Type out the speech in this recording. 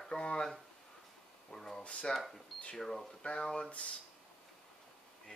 On. We're all set. We can tear out the balance.